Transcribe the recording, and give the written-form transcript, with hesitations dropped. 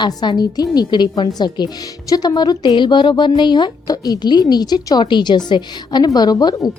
આસાનીથી નીકળી પણ શકે. જો તમારું તેલ બરોબર નહીં હોય તો ઇડલી નીચે ચોંટી જશે અને બરોબર.